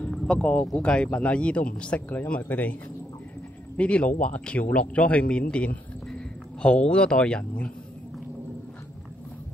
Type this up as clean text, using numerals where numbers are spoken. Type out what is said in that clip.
不過估計問阿姨都唔識㗎啦，因為佢哋呢啲老華僑落咗去緬甸好多代人嘅。